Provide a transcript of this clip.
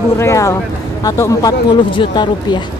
real atau 40 juta rupiah.